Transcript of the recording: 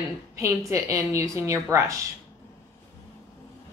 Paint it in using your brush.